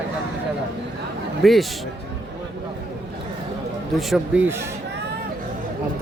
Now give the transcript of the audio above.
20, 220। আর।